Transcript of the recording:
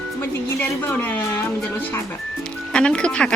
มันจะกินได้หรือเปล่านะ มันจะรสชาติแบบ อันนั้นคือผัก